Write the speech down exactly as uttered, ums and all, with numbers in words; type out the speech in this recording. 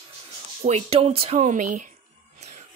Wait, don't tell me.